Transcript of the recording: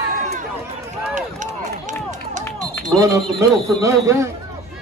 Run up the middle for no gain.